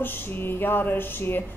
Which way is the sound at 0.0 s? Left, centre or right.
Left.